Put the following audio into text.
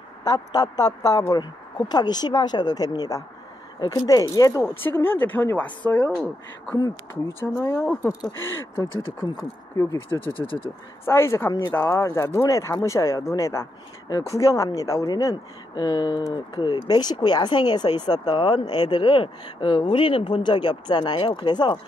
따따따따불 곱하기 10 하셔도 됩니다. 근데 얘도 지금 현재 변이 왔어요. 금 보이잖아요. 저, 금, 여기, 저. 사이즈 갑니다. 이제 눈에 담으셔요. 눈에다. 구경합니다. 우리는, 그 멕시코 야생에서 있었던 애들을, 우리는 본 적이 없잖아요. 그래서.